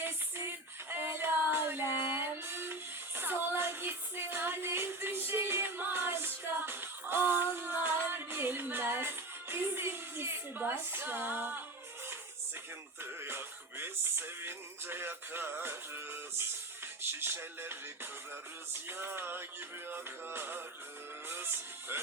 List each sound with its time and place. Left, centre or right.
0.0 s child singing: right
3.2 s music: right
13.0 s music: right